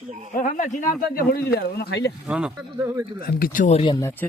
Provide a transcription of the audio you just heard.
ওখানে চিনা আনতে যে হড়ি দিবে আর ওখানে খাইলে। আমি কিচ্ছু করি না।